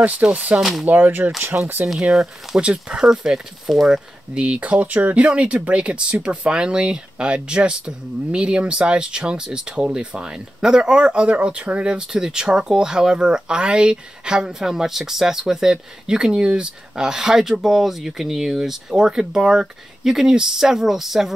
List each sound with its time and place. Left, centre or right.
0.0 s speech: right
0.6 s speech: centre
0.8 s speech: right
1.9 s speech: centre
4.4 s speech: right; by 21.3 s centre